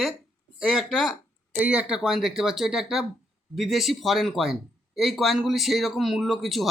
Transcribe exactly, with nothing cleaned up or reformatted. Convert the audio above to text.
এই একটা এই একটা কয়েন দেখতে পাচ্ছ, এটা একটা বিদেশি ফরেন কয়েন। এই কয়েনগুলি সেই রকম মূল্য কিছু।